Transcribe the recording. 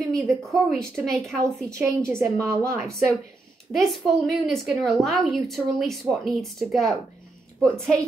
Me the courage to make healthy changes in my life. So this full moon is going to allow you to release what needs to go, but take